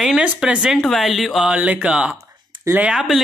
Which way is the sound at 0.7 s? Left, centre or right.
Centre.